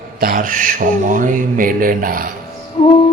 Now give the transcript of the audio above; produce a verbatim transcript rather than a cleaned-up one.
তার সময় মেলে না।